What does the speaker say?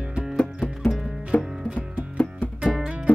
(no speech)